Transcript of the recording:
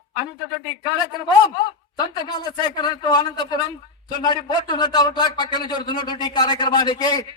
అనేటటువంటి కార్యక్రమం సంతకాల సేకరణతో అనంతపురం సో నడి బోర్డు టవర్ క్లాక్ పక్కన జరుగుతున్నటువంటి కార్యక్రమానికి.